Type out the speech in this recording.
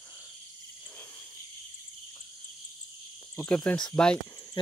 Okay friends, bye.